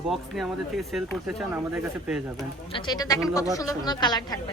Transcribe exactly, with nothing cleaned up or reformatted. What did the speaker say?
Box নিয়ে আমাদের থেকে সেল করতে চান, আমাদের কাছে পেয়ে যাবেন। আচ্ছা, এটা দেখেন কত সুন্দর সুন্দর কালার থাকবে।